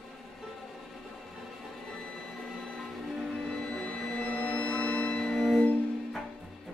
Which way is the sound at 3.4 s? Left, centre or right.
Centre.